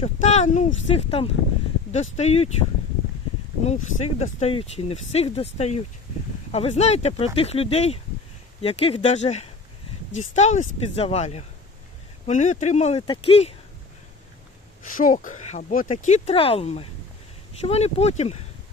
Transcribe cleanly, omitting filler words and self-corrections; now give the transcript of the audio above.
Та ну всіх там достають, ну всіх достають і не всіх достають. А ви знаєте про тих людей, яких навіть дістали з-під завалів, вони отримали такий шок або такі травми, що вони потім.